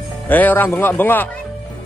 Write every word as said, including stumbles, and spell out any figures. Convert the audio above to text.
Eh, orang bengok-bengok.